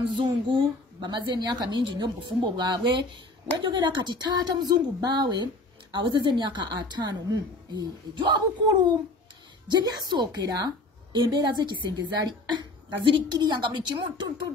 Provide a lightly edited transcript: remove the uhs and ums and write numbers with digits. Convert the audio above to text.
Muzungu bamaze emyaka mingi nnyo mu bufumbo bwabwe. Wenjogera kati taata Muzungu bbaawe awezezza emyaka 50 mu egy'obukulu. Gye byasookera embeera z'ekisenge zaali nga ziri kiriya, nga buli kimu.